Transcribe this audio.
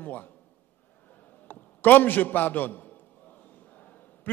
Comme je pardonne.